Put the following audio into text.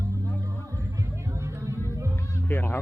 เครื่องเขา